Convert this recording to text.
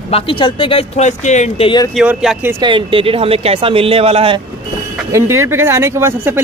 बाकी चलते गए थोड़ा इसके इंटीरियर की ओर कि आखिर इसका इंटीरियर हमें कैसा मिलने वाला है। इंटीरियर पे आने के बाद सबसे पहले।